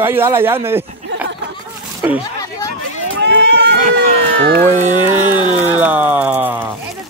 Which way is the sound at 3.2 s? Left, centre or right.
Right.